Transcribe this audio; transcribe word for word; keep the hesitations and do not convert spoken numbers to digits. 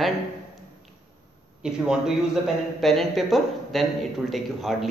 And if you want to use the pen and, pen and paper, then it will take you hardly.